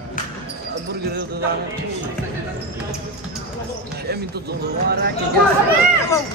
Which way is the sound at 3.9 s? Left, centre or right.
Right.